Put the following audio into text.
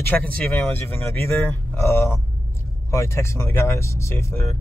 Check and see if anyone's even gonna be there. Probably text some of the guys, see if they're